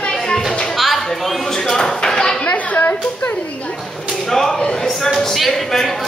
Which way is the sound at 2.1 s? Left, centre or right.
Left.